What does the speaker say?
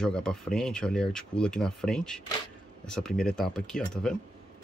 Jogar pra frente, olha, ele articula aqui na frente. Essa primeira etapa aqui, ó, tá vendo?